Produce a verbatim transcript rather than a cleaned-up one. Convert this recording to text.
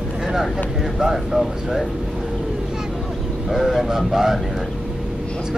You're not Kendra, you're bi, Felvis, right? No, I'm not bi neither. What's